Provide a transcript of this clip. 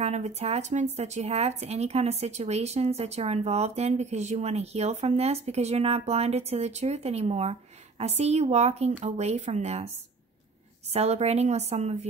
Kind of attachments that you have to any kind of situations that you're involved in, because you want to heal from this, because you're not blinded to the truth anymore. I see you walking away from this, celebrating with some of